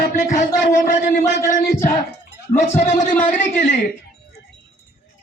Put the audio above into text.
आपले खासदार ओमराजे निंबाळकरांनी लोकसभेमध्ये मागणी केली.